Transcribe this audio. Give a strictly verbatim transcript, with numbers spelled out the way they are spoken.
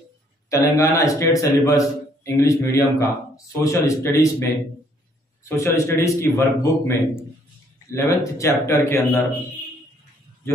Telangana state syllabus English medium का social studies में, social studies की वर्कबुक में इलेवेंथ चैप्टर के अंदर।